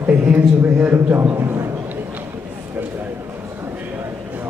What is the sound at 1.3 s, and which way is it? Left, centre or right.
Speech, right.